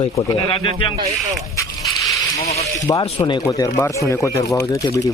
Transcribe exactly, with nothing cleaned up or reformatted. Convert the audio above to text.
એકોતેર, બારસો ને એકોતેર, બારસો ને એકોતેર ભાવ છે બીડી.